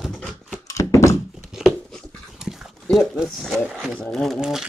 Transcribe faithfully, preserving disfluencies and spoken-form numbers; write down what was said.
Yep, that's that, because I don't know.